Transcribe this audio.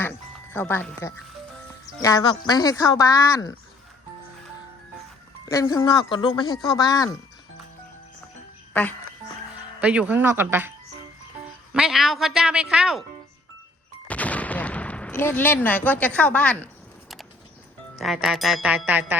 เข้าบ้านอีกแล้ว ยายบอกไม่ให้เข้าบ้าน เล่นข้างนอกก่อนลูกไม่ให้เข้าบ้าน ไป ไปอยู่ข้างนอกก่อนไป ไม่เอาข้าวเจ้าไม่เข้า เนี่ยเล่นเล่นหน่อยก็จะเข้าบ้าน ตายตายตายตายตายตาย.